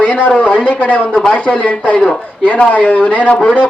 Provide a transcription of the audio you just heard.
ಏನಾರು ಹಳ್ಳಿ ಕಡೆ ಒಂದು ಭಾಷೆಯಲ್ಲಿ ಹೇಳ್ತಾ ಇದ್ರು, ಏನೋ ಇವನೇನೋ ಬುರುಡೆ.